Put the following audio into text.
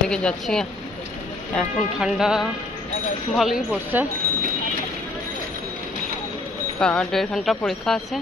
দিকে যাচ্ছি। এখন ঠান্ডা ভালোই পড়ছে। তা 1.5 ঘন্টা পরীক্ষা আছে।